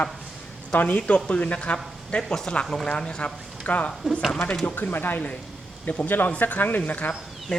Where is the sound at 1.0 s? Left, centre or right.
Left.